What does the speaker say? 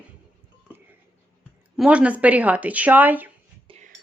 Можна зберігати чай.